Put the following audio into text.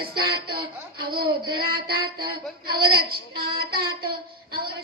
सात, अवोदरातात, अवदक्षिणातात. अव.